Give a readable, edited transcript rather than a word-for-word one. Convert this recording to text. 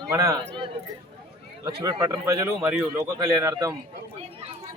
మన లక్ష్మీపేట పట్టణ ప్రజలు మరియు లోక కళ్యాణార్థం.